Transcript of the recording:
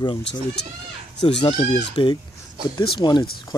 Grown, so it's not going to be as big. But this one is quite.